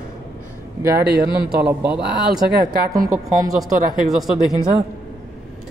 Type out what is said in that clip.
गाडी हेर्नु न तल बबाल छ क्या, कार्टुनको फर्म जस्तो राखेको जस्तो देखिन्छ।